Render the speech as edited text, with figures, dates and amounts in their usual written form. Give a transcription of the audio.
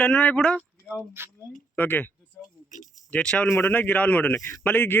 ఎన్ని ఉన్నాయి ఇప్పుడు? ఓకే, జెర్సీ ఆవులు మూడు ఉన్నాయి, గిరావులు మూడు ఉన్నాయి. మళ్ళీ ఈ.